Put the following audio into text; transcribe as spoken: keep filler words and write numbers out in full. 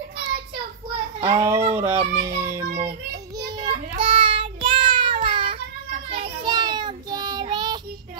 Ahora mismo.